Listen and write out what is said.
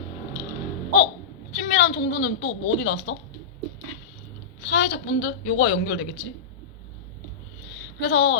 어? 친밀한 정도는 또 뭐 어디 나왔어? 사회적 본드? 요거와 연결되겠지? 그래서.